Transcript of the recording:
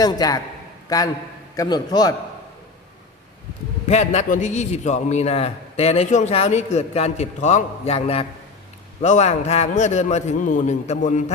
นื่องจากการกำหนดคลอด แพทย์นัดวันที่ 22 มีนา แต่ในช่วงเช้านี้เกิดการเจ็บท้องอย่างหนัก ระหว่างทางเมื่อเดินมาถึงหมู่1ตำบล